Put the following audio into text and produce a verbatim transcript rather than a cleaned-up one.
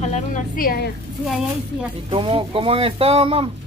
Jalar una silla ya. Sí, ahí, ahí sí. ¿Y cómo, cómo han estado, mamá?